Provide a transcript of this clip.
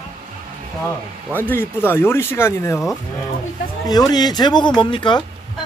완전 이쁘다. 요리 시간이네요. 이 요리 제목은 뭡니까?